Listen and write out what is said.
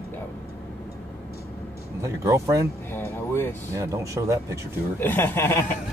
That one. Is that your girlfriend? Yeah, I wish. Yeah, don't show that picture to her.